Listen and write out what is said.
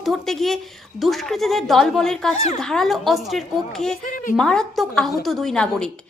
ধরতে গিয়ে দুষ্কৃতীদের দলবলের কাছে ধারালো অস্ত্রের কোপ খেয়ে মারাত্মক আহত দুই নাগরিক।